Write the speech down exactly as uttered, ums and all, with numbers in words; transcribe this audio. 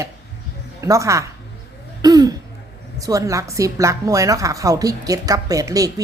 เนาะค่ะ ส่วนหลักสิบหลักหน่วยเนาะค่ะ เข้าที่เจ็ดกับแปดเลข